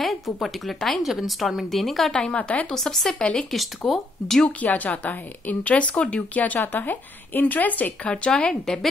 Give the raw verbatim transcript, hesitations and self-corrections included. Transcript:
वो particular time जब instalment देने का टाइम आता है तो सबसे पहले किश्त को ड्यू किया जाता है, इंटरेस्ट को ड्यू किया जाता है। इंटरेस्ट एक खर्चा है, डेबिट।